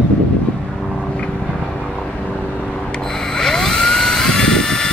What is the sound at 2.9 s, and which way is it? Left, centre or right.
Dental drill, centre.